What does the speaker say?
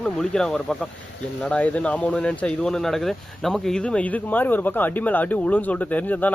முழிக்கிறாங்க ஒரு பக்கம். என்னடா இது, நாம ஒன்று நினைச்சா இது ஒன்று நடக்குது நமக்கு, இதுக்கு மாதிரி ஒரு பக்கம் அடி மேல அடி உழுன்னு சொல்லிட்டு தெரிஞ்சிருந்தா.